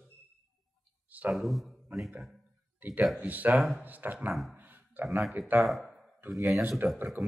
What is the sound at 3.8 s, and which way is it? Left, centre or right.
Speech, right.